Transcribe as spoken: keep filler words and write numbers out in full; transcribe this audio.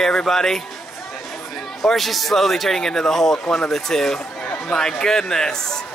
Everybody. Or she's slowly turning into the Hulk, one of the two. My goodness.